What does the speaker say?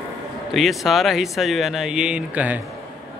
तो ये सारा हिस्सा जो है ना ये इनका है।